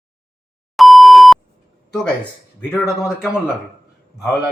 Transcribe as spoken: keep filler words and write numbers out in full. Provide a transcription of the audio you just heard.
তো গাইজ, ভিডিওটা তোমাদের কেমন লাগলো? ভালো লাগলে।